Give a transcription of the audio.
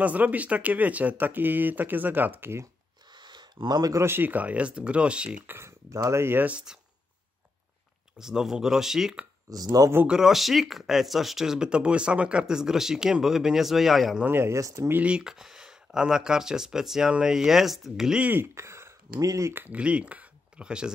Zrobić takie, wiecie, takie zagadki. Mamy grosika, jest grosik. Dalej jest znowu grosik. Znowu grosik? Coś, czyżby to były same karty z grosikiem? Byłyby niezłe jaja. No nie, jest Milik, a na karcie specjalnej jest Glik. Milik, Glik. Trochę się